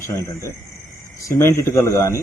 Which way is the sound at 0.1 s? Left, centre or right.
Left.